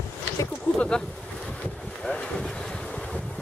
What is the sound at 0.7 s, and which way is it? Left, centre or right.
Speech, centre.